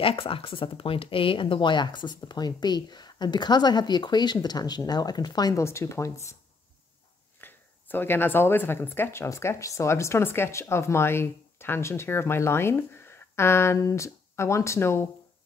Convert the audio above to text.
X-axis at the point A and the y-axis at the point B. And because I have the equation of the tangent now, I can find those 2 points. So again, as always, if I can sketch, I'll sketch. So I've just drawn a sketch of my tangent here, of my line, and I want to know